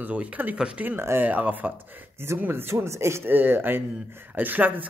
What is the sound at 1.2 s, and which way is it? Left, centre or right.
Speech, right.